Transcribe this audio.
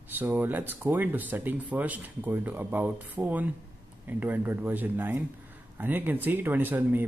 So let's go into setting first, go into about phone, into Android version 9, and you can see 27 May.